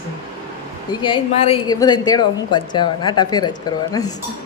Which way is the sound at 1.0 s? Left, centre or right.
Centre.